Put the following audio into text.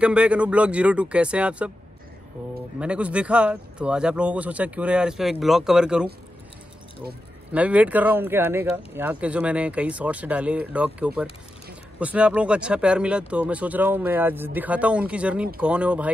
Welcome back Anoop blog 02। कैसे हैं आप सब? तो मैंने कुछ देखा तो आज आप लोगों को सोचा क्यों रे यार इस पर एक ब्लॉग कवर करूं। तो मैं भी वेट कर रहा हूं उनके आने का। यहाँ के जो मैंने कई शॉर्ट्स डाले डॉग के ऊपर, उसमें आप लोगों का अच्छा प्यार मिला, तो मैं सोच रहा हूँ मैं आज दिखाता हूँ उनकी जर्नी, कौन है वो भाई।